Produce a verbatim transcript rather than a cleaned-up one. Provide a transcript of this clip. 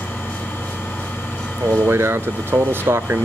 All the way down to the total stock.